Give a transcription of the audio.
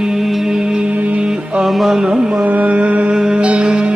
Aman aman.